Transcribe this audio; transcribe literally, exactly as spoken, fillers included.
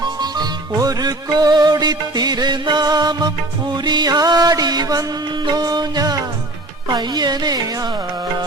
ഒരു കോടി തിരുനാമം ഉരിയാടി വന്നു ഞാൻ അയ്യനെ.